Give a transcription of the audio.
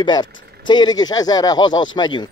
Hubert. Célig és ezerrel haza, azt megyünk.